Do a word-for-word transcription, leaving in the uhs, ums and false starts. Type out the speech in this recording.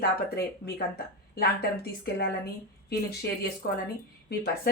తాపత్రయం మీకంతా. Long term తీసుకెళ్లాలని, ఫీలింగ్స్ షేర్ చేసుకోవాలని మీ పర్సన్.